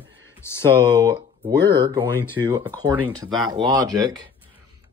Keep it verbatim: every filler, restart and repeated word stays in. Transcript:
So we're going to, according to that logic,